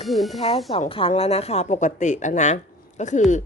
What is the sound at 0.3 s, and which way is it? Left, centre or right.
A woman's voice, centre.